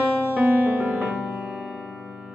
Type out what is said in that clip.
(no speech)